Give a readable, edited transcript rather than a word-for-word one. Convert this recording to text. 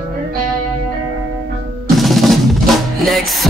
Next.